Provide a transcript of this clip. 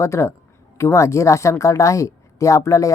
पत्र किंवा जे राशन कार्ड आहे ते आपल्याला.